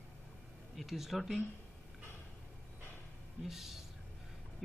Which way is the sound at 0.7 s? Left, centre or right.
Centre.